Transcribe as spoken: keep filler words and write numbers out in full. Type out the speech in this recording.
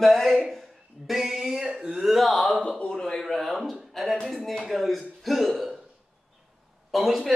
May be love all the way round, and then this knee goes huh. On which bit?